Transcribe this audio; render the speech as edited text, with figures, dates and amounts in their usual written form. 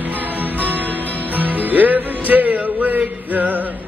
Every day I wake up.